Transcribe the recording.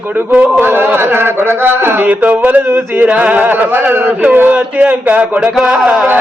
కొడుకు నీ తొవ్వలు చూసిరా నువ్వు వచ్చినాక కొడకా.